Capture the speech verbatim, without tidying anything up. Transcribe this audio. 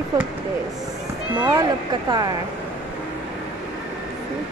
Beautiful place. Mall of Qatar. See?